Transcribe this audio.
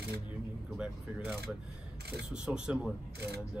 Game, you can go back and figure it out. But this was so similar, and.